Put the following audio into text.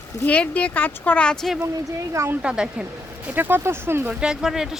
ঘের দিয়ে কাজ করা আছে। এবং এই যে এই গাউনটা দেখেন, এটা কত সুন্দর। এটা একবার এটা।